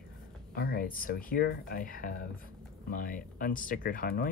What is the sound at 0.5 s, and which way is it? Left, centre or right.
Speech, left.